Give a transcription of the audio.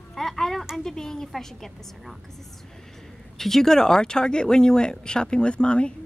I'm debating if I should get this or not because it's really cute. Did you go to our Target when you went shopping with Mommy?